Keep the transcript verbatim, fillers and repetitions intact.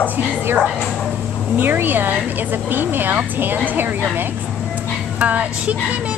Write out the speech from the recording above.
Two zero. Miriam is a female tan terrier mix. Uh, she came in.